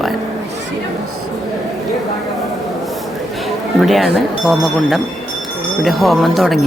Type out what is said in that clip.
ഇവിടെയാണ് ഹോമകുണ്ഡം. ഇവിടെ ഹോമം തുടങ്ങി.